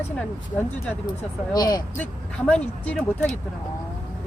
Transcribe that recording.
하시는 연주자들이 오셨어요. 예. 근데 가만히 있지를 못하겠더라고요.